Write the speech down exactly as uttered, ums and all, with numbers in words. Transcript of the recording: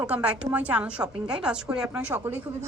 Welcome back to my channel Shopping Guide. আশা করি আপনারা সকলেই খুবই।